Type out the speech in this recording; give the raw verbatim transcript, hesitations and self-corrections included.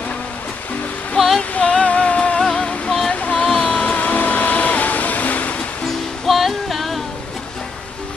One world, one heart, one love.